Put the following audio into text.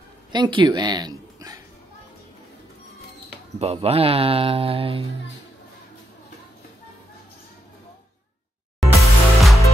Thank you and bye-bye.